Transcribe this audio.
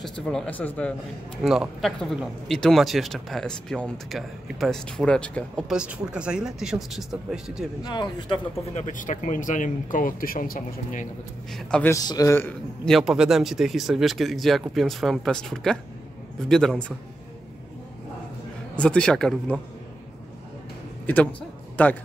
Wszyscy wolą SSD, no i tak to wygląda. I tu macie jeszcze PS5 i PS4. O, PS4 za ile? 1329. No, już dawno powinno być tak moim zdaniem koło 1000, może mniej nawet. A wiesz, nie opowiadałem ci tej historii, wiesz, gdzie ja kupiłem swoją PS4? W Biedronce. Za tysiaka równo. I to tak.